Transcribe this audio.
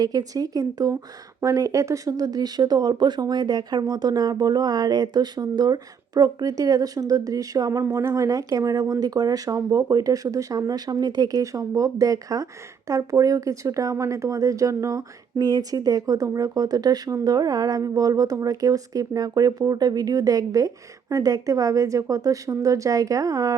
দেখেছি, কিন্তু মানে এত সুন্দর দৃশ্য তো অল্প সময়ে দেখার মতো না বলো। আর এত সুন্দর প্রকৃতির এত সুন্দর দৃশ্য আমার মনে হয় না ক্যামেরাবন্দি করা সম্ভব, ওইটা শুধু সামনাসামনি থেকেই সম্ভব দেখা। তারপরেও কিছুটা মানে তোমাদের জন্য নিয়েছি, দেখো তোমরা কতটা সুন্দর। আর আমি বলবো তোমরা কেউ স্কিপ না করে পুরোটা ভিডিও দেখবে, মানে দেখতে পাবে যে কত সুন্দর জায়গা। আর।